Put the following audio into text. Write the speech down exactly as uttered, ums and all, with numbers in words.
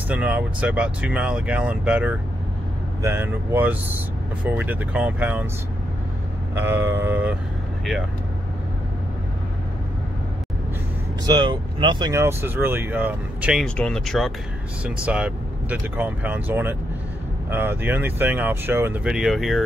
Then I would say about two mile a gallon better than it was before we did the compounds. Uh, yeah. So nothing else has really um, changed on the truck since I did the compounds on it. Uh, the only thing I'll show in the video here